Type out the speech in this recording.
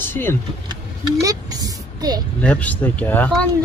Zien. Lipstick. Lipstick, hè? Van.